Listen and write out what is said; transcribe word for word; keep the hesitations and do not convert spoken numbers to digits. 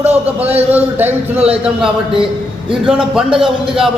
కూడా ఒక పదహైదు రోజులు టైం ఇచ్చిన వాళ్ళు అవుతాం కాబట్టి, దీంట్లోనే పండుగ ఉంది కాబట్టి.